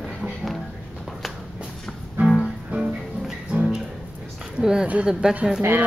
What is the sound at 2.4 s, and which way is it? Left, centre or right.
Music, centre.